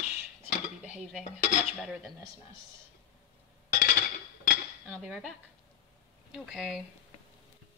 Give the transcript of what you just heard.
Seem to be behaving much better than this mess. And I'll be right back. Okay.